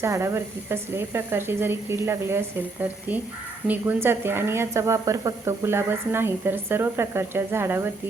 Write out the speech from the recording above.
झाडावरती कसल्याही प्रकारची जरी कीड लागली असेल तर ती निघून जाते. आणि याचा वापर फक्त गुलाबच नाही तर सर्व प्रकारच्या झाडावरती.